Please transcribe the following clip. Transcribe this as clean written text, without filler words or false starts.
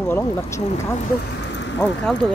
Nuvoloni, ma c'è un caldo, ho un caldo che